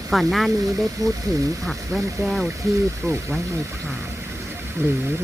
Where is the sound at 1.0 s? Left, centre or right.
Right.